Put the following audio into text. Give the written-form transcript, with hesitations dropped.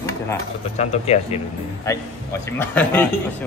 ちょっとちゃんとケアしてるんで。はい、おしまい。